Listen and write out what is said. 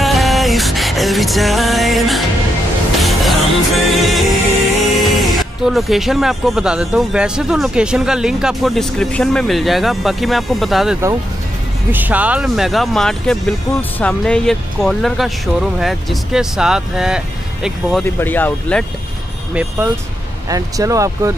तो लोकेशन मैं आपको बता देता हूँ, वैसे तो लोकेशन का लिंक आपको डिस्क्रिप्शन में मिल जाएगा, बाकी मैं आपको बता देता हूँ। विशाल मेगा मार्ट के बिल्कुल सामने ये कॉर्नर का शोरूम है, जिसके साथ है एक बहुत ही बढ़िया outlet Maples. And चलो आपको